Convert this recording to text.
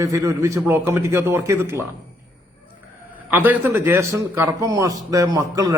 ഒരുമിച്ച് block കമ്മിറ്റിക്കകത്ത് work ചെയ്തിട്ടുള്ളതാണ്. അദ്ദേഹത്തിന്റെ ജ്യേഷ്ഠൻ കറുപ്പൻ മാഷിന്റെ മക്കൾ.